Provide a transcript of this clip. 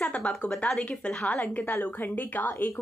अब आपको बता दें कि फिलहाल अंकिता लोखंडे का एक